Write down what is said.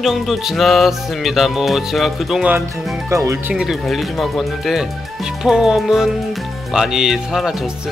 정도 지났습니다. 뭐 제가 그동안 잠깐 올챙이들 관리 좀 하고 왔는데 슈퍼웜은 많이 사라졌습니다.